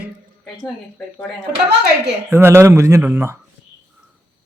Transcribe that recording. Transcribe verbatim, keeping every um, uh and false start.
കഴിച്ചു നോക്കിയേ പരിപ്പോടെ. കുട്ടമ്മ കഴിക്കേ. ഇത് നല്ലപോലെ മുരിഞ്ഞിട്ടുണ്ടെന്നാ.